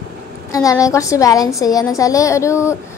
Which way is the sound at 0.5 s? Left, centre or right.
Centre.